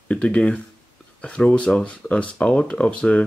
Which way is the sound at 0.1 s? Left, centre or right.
Centre.